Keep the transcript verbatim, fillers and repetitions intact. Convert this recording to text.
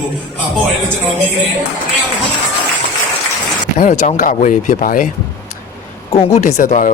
ပါပေါ်တယ်လို့ကျွန်တော်မြင်တယ်။ ဒါတော့ကျောင်းကပွဲတွေဖြစ်ပါတယ်ကိုအခုတင်ဆက်သွားတော့။